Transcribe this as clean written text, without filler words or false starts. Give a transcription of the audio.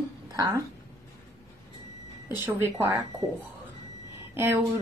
Tá? Deixa eu ver qual é a cor. É o